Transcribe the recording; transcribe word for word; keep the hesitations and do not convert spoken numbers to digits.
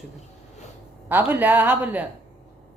Ha böyle, ha böyle.